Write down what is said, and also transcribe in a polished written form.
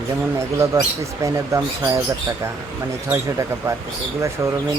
যেমন এগুলো 10 পিস পেনের দাম 6000 টাকা, মানে 600 টাকা পার পিস। এগুলো শোরুমে।